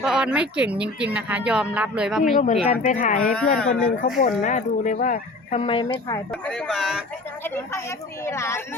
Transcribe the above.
ป้าออนไม่เก่งจริง ๆ นะคะ ยอมรับเลยว่า พี่ ไม่ ก็เหมือนกันไปถ่ายให้เพื่อนคนหนึ่งเขาบ่นนะดูเลยว่าทำไมไม่ถ่ายตอน ไม่ได้มา อันนี้เขา FC หลาน